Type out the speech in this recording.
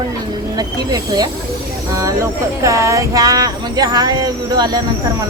नक्की भेटूया. लोक का ह्या म्हणजे हा व्हिडिओ आल्यानंतर मला.